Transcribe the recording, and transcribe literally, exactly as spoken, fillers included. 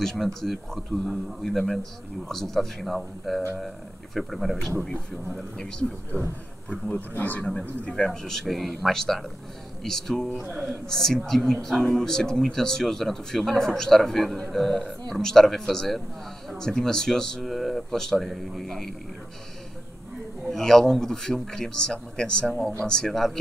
Felizmente correu tudo lindamente e o resultado final, uh, foi a primeira vez que eu vi o filme, ainda não tinha visto o filme todo, porque no outro visionamento que tivemos eu cheguei mais tarde. Isto senti muito, senti muito ansioso durante o filme e não foi por estar a ver, uh, por me estar a ver fazer, senti-me ansioso uh, pela história e, e ao longo do filme criei-me assim alguma tensão, alguma ansiedade.